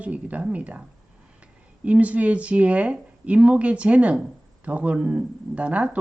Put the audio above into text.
사주이기도 합니다. 임수의 지혜, 임목의 재능, 더군다나 또